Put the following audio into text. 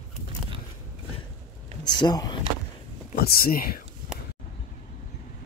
So, let's see.